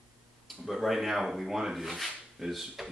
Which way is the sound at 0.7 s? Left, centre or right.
Centre.